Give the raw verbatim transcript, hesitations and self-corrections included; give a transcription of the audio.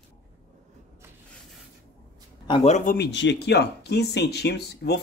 Agora eu vou medir aqui, ó, quinze centímetros e vou